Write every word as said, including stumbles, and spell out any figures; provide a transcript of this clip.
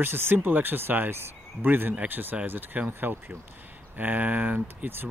There's a simple exercise, breathing exercise, that can help you, and it's